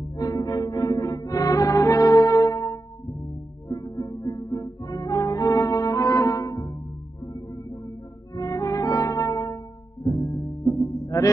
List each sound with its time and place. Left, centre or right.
0.2 s music: left
8.4 s brass instrument: left
10.0 s music: left